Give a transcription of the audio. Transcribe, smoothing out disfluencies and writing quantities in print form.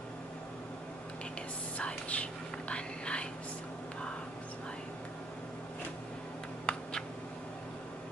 It is such a nice box, like.